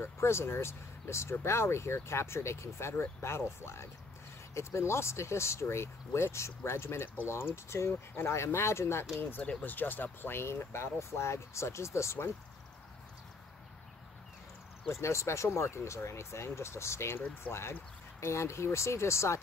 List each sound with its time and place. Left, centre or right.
0.0 s speech: left
9.6 s speech: left
14.9 s speech: left